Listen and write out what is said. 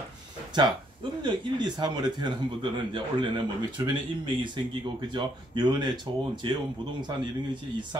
자, 음력 1, 2, 3월에 태어난 분들은 이제 원래는 뭐 주변에 인맥이 생기고, 그죠? 연애, 초혼, 재혼, 부동산 이런 것이 이사.